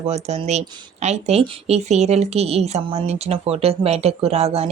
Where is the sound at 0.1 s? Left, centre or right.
Right.